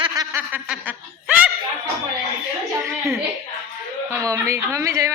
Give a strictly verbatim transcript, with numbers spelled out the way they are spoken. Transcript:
Mummy, mummy, Jay.